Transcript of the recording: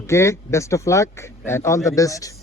Okay, best of luck and all the best.